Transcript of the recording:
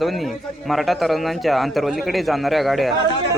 मराठा तरुणांच्या आंतरवलीकडे जाणाऱ्या गाड्या.